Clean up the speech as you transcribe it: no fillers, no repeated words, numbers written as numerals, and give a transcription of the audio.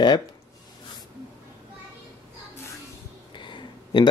Tap. In the